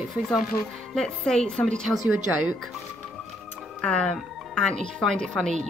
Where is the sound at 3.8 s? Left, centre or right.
Left.